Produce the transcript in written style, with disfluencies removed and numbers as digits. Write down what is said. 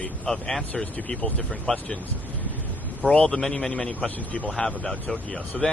Of answers to people's different questions for all the many, many, many questions people have about Tokyo. So then